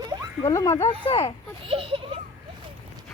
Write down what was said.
গোলু, মজা হচ্ছে?